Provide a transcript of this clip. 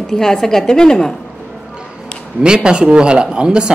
ඉතිහාසගත වෙනවා. මේ පශු රෝහල අංග.